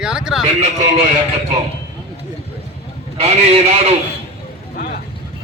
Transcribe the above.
భిన్నత్వంలో ఏకత్వం. కానీ ఈనాడు